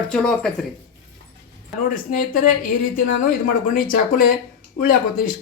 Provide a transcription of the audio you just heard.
ಚಲೋ ಆಕತ್ರಿ. ನೋಡಿ ಸ್ನೇಹಿತರೆ, ಈ ರೀತಿ ನಾನು ಇದು ಮಾಡ್ಕೊಂಡು ಚಾಕುಲೆ ಉಳ್ಳಿ ಹಾಕೋತೀನಿ. ಇಷ್ಟು.